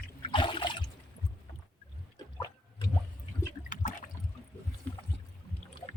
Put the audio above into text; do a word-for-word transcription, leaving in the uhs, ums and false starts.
(no speech)